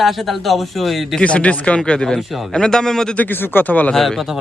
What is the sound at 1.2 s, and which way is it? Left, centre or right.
Speech, left.